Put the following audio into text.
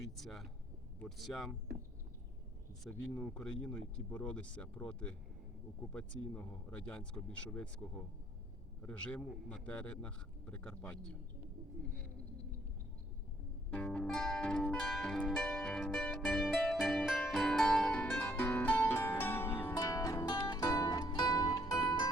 Борцям за вільну Україну, які боролися проти окупаційного радянсько-більшовицького режиму на теренах Прикарпаття.